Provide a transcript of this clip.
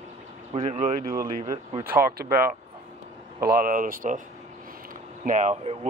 We didn't really do a leave it. We talked about a lot of other stuff. Now, it